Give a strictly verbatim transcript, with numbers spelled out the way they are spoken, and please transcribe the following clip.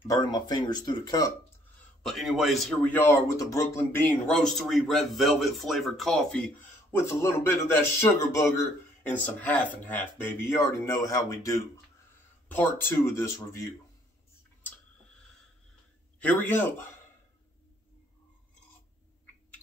Burning my fingers through the cup. But anyways, here we are with the Brooklyn Bean Roastery Red Velvet flavored coffee with a little bit of that sugar booger and some half and half, baby. You already know how we do. Part two of this review. Here we go.